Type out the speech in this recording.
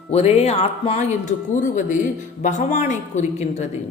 ஒரே ஆத்மா என்று கூறுவது பகவானை குறிக்கின்றது.